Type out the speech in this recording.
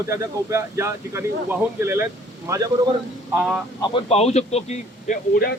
होत्या त्या कोप्या या ठिकाणी वाहून गेलेल्या आहेत. माझ्याबरोबर आपण पाहू शकतो की हे ओढ्या.